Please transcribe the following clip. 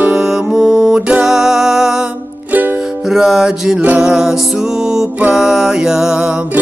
Pemuda, rajinlah supaya.